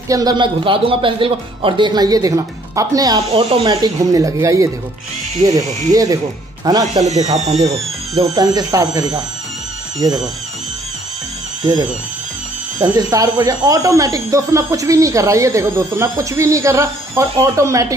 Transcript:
इसके अंदर मैं घुसा दूंगा पेंसिल को और देखना, ये देखना अपने आप ऑटोमेटिक घूमने लगेगा। ये देखो, ये देखो, ये देखो, है ना। चलो दिखाता हूँ, देखो देखो पेंसिल स्टार्ट करेगा, ये देखो, ये देखो पेंसिल स्टार्ट हो गया ऑटोमेटिक। दोस्तों मैं कुछ भी नहीं कर रहा, ये देखो दोस्तों मैं कुछ भी नहीं कर रहा और ऑटोमेटिक।